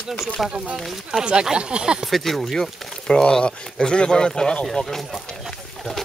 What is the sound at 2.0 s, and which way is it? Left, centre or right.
Speech, centre.